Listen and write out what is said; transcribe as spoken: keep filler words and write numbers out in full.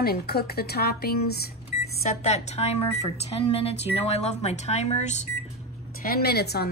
And cook the toppings. Set that timer for ten minutes. You know I love my timers. ten minutes on.